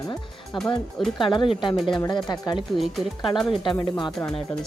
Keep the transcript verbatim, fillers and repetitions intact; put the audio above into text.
അപ്പോൾ ഒരു കളറ് കിട്ടാൻ വേണ്ടി, നമ്മുടെ തക്കാളി പ്യൂരിക്ക് ഒരു കളറ് കിട്ടാൻ വേണ്ടി മാത്രമാണ് കേട്ടോ ഇത്.